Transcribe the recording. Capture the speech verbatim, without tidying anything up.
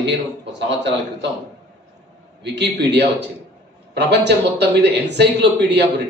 పదిహేను సంవత్సరాల క్రితం వికీపీడియా వచ్చింది. ప్రపంచం మొత్తం మీద ఎన్సైక్లోపీడియా.